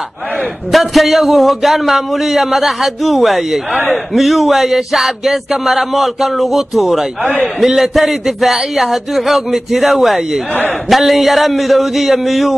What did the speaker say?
Dadka yagu hoggaan maamuliya madax hadduu waayey, miyuu waayey shacab geeska mara moolkan lagu tuuray? Milatari difaaciya hadduu xoog mitida waayey, dhallinyaro midowdiya miyuu?